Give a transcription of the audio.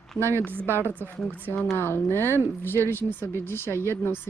Namiot jest bardzo funkcjonalny. Wzięliśmy sobie dzisiaj jedną.